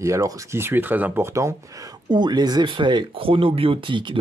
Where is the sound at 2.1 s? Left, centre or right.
Right.